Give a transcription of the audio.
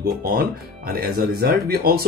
Go on, and as a result we also